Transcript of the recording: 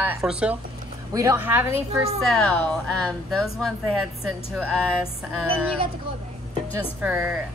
For sale? We don't have any for sale. Those ones they had sent to us. You got the just for.